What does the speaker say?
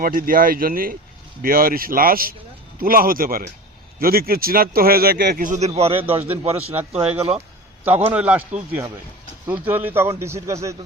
মাটি দেওয়া এই জন্যই বেওয়ারিশ লাশ তোলা হতে পারে। যদি চিনাক্ত হয়ে যায় কিছুদিন পরে, 10 দিন পরে চিনাক্ত হয়ে গেল, তখন ওই লাশ তুলতে হবে। তুলতে হলে তখন ডিসির কাছে।